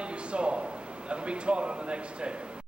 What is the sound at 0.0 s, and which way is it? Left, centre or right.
A man's voice, right.